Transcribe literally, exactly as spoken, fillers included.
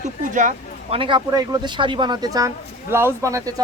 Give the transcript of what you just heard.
পূজা, অনেক আপুরা এগুলোতে শাড়ি বানাতে চান, ব্লাউজ বানাতে চান।